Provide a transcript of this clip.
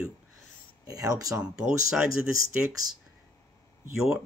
It helps on both sides of the sticks.